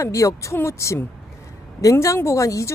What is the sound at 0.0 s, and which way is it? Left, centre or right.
Speech, left.